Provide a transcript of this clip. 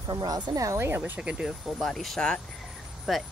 From Rosinelli. I wish I could do a full body shot, but